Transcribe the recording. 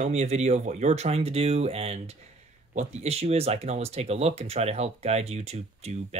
Show me a video of what you're trying to do and what the issue is. I can always take a look and try to help guide you to do better.